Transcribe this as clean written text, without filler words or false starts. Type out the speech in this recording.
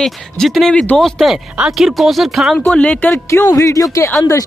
जितने भी दोस्त हैं, आखिर कौसर खान को लेकर क्यों वीडियो के अंदर।